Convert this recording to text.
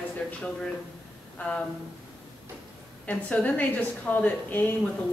Their children. And so then they just called it AIM with a